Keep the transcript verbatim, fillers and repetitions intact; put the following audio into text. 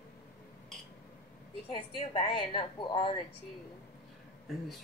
You can still buy and not put all the chili.